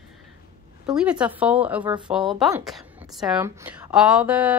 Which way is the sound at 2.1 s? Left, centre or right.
Centre.